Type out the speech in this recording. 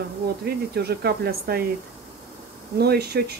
Вот, видите, уже капля стоит. Но еще